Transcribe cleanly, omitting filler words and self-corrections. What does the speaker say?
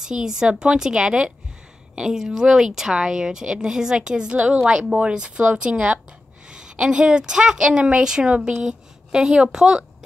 He's pointing at it, and he's really tired. And his little light board is floating up. And his attack animation will be, then he'll pull.